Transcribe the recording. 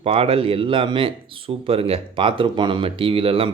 பாடல் எல்லாமே சூப்பருங்க. பார்த்துருப்போம் நம்ம டிவிலெல்லாம்.